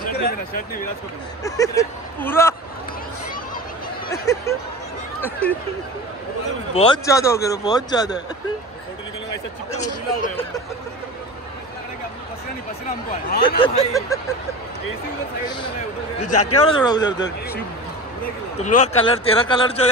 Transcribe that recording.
Shirt नहीं, विराज को पूरा बहुत ज्यादा हो गया, बहुत ज्यादा है। फोटो निकलने ऐसा चिपका वो गीला हो गया। पसीना नहीं, पसीना हमको आया। हाँ ना भाई, एसी उधर साइड में लगा है, उधर तू जाके आओ ना थोड़ा उधर तक। तुम लोग का कलर, तेरा कलर जो।